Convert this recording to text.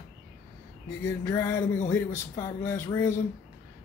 Get good and dry, then we're gonna hit it with some fiberglass resin.